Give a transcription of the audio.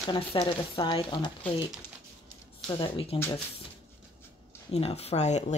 Gonna set it aside on a plate so that we can just, you know, fry it later.